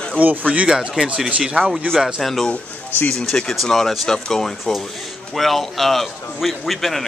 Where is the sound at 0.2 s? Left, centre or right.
Right.